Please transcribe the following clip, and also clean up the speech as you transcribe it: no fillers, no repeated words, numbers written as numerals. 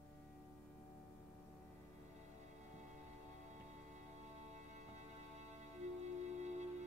(no speech)